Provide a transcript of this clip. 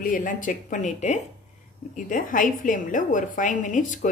புளியெல்லாம் check பண்ணிவிட்டு இதை high ஃப்ளேமில் ஒரு 5 மினிட்ஸ்.